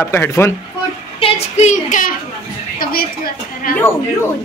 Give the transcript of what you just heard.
आपका हेडफोन? वो touch screen का तबीयत हुआ खराब।